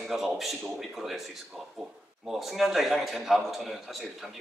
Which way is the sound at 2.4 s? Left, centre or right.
Centre.